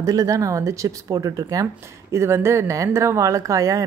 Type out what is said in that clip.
அதில் தான் நான் வந்து சிப்ஸ் போட்டுட்ருக்கேன். இது வந்து நேந்திரம் வாழைக்காயா.